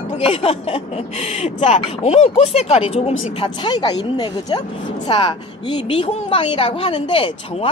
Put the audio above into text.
예쁘게. 자, 어머, 꽃 색깔이 조금씩 다 차이가 있네, 그죠? 자, 이 미홍망이라고 하는데 정확.